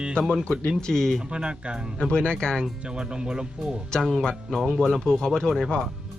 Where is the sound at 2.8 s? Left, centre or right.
Right.